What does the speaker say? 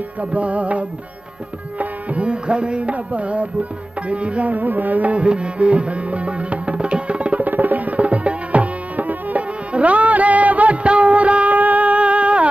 ڪباب هو گهڻئي نباب ٻيلي راڻو آيو هن ڏيهه ۾. راڻي وٽئون.